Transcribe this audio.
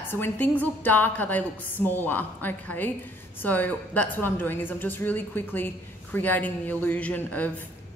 So when things look darker, they look smaller, okay? So that's what I'm doing, is I'm just really quickly creating the illusion of